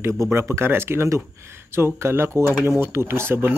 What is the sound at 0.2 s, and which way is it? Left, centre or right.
Speech, right.